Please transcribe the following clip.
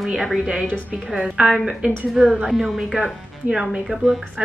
Every day just because I'm into the like no makeup, you know, makeup looks. I